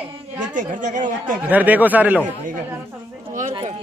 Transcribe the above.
जितने खर्चा करो उतने इधर देखो सारे लोग।